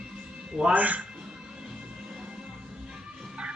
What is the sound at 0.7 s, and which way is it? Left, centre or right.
Speech, right.